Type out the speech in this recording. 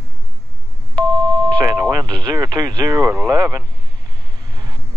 You're saying the winds are 020 at 11.